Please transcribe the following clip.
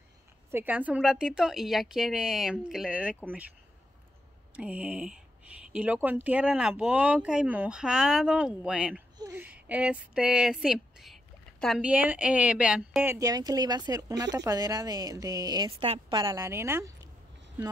Se cansa un ratito y ya quiere que le dé de comer. Y luego con tierra en la boca y mojado. Bueno, sí. También, vean, ya ven que le iba a hacer una tapadera de esta para la arena. No.